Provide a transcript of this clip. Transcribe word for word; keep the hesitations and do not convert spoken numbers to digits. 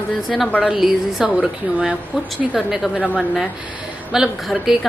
दिन से ना बड़ा लेजी सा हो रखी हूँ मैं, कुछ नहीं करने का मेरा मन है, मतलब घर के।